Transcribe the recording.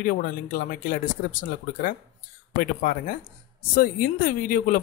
வீடியோவோட லிங்க் எல்லாமே கீழே டிஸ்கிரிப்ஷனில் கொடுக்குறேன், போயிட்டு பாருங்கள். ஸோ இந்த வீடியோக்குள்ளே